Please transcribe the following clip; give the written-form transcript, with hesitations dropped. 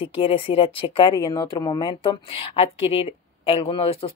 Si quieres ir a checar y en otro momento adquirir alguno de estos.